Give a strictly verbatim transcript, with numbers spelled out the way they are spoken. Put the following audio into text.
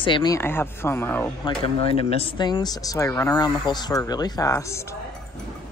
Sammy, I have FOMO, like I'm going to miss things, so I run around the whole store really fast.